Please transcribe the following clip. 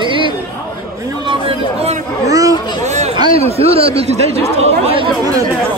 When you was over here in this corner? For real? I didn't even feel that bitch because they just told me I didn't even feel that bitch.